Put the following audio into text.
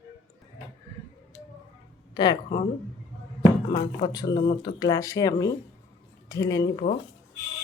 তা এখন আমার পছন্দ মতো গ্লাসে আমি ঢেলে নিব।